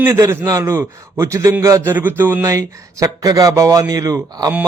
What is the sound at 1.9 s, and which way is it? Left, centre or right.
Speech, right.